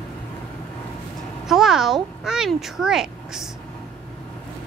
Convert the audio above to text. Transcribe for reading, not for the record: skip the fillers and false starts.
Hello, I'm Trix.